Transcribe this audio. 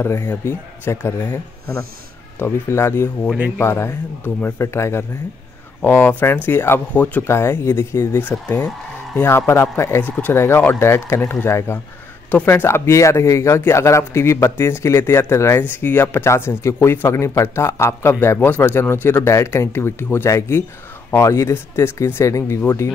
कर रहे हैं, अभी चेक कर रहे हैं, है ना। तो अभी फ़िलहाल ये हो नहीं पा रहा है, 2 मिनट पर ट्राई कर रहे हैं। और फ्रेंड्स ये अब हो चुका है, ये देखिए, देख सकते हैं यहाँ पर आपका ऐसे कुछ रहेगा और डायरेक्ट कनेक्ट हो जाएगा। तो फ्रेंड्स आप ये याद रखिएगा कि अगर आप टीवी 32 इंच की लेते हैं या 43 इंच की या 50 इंच की, कोई फ़र्क नहीं पड़ता, आपका वेबओएस वर्जन होना चाहिए तो डायरेक्ट कनेक्टिविटी हो जाएगी। और ये देख सकते हैं screen sharing Vivo D।